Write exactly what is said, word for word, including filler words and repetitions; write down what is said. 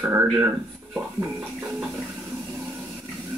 Charging. Fuck.